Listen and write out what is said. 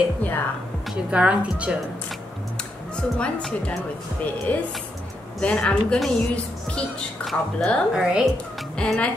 Yeah, your garang teacher. So once you're done with this, then I'm gonna use Peach Cobbler, alright? And I